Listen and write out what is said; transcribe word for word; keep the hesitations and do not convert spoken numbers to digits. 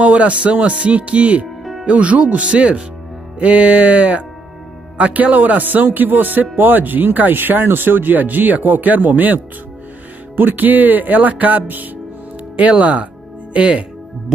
Oração assim que eu julgo ser é, aquela oração que você pode encaixar no seu dia a dia a qualquer momento, porque ela cabe, ela é.